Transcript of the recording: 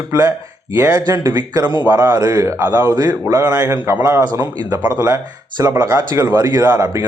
Agent விக்ரமும் வராரு. அதாவது உலகநாயகன் கமலஹாசனும் இந்த படத்தில் சில பல காட்சிகள் வருகிறார் அப்படிங்கிற.